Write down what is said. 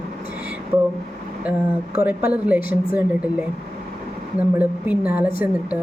ഇപ്പോൾ കുറേ പല റിലേഷൻസ് കണ്ടിട്ടില്ലേ, നമ്മൾ പിന്നാലെ ചെന്നിട്ട്.